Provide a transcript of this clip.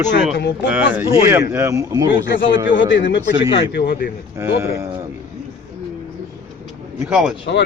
Що По зброї. є Морозов, Ви казали півгодини, ми почекаємо Сергій. півгодини. Добре? Михайлович.